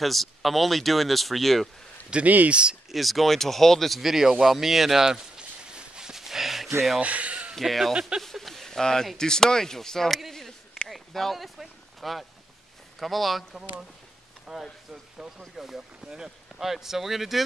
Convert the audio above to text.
Because I'm only doing this for you. Denise is going to hold this video while me and Gail do snow angels. So how are we gonna do this? All right, I'll go this way. All right, come along, come along. All right, so tell us where to go, Gail. Right here. All right, so we're gonna do